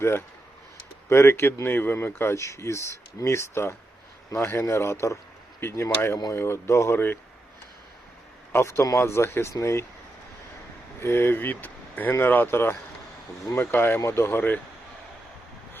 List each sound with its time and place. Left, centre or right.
1.1 s speech: left
8.5 s speech: left
11.0 s speech: left